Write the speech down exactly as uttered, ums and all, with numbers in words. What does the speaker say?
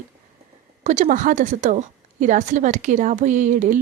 కుజ మహాదశతో ఈ రాశుల వారికి రాబోయే ఏడేళ్ళు.